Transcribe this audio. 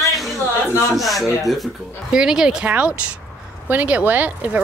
This is so difficult. You're going to get a couch? Wouldn't it get wet if it